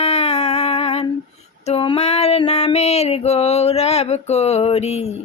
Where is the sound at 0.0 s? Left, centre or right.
Left.